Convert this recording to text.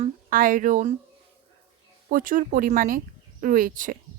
Iron প্রচুর পরিমাণে রয়েছে।